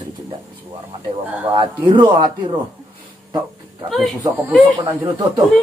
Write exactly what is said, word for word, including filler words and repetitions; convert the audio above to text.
Sri Cendana Siwarmadewa monggo atiro atiro. Tok kabeh pusaka-pusaka nang jero dodo.